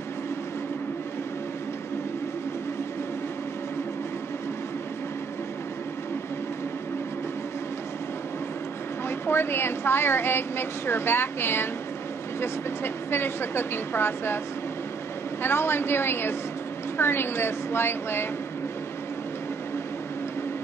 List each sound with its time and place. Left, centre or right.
9.2 s a woman's voice: left
15.4 s a woman's voice: left